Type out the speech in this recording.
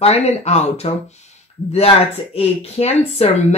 Finding out that a Cancer.